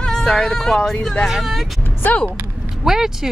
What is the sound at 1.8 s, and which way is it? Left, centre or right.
Speech, left.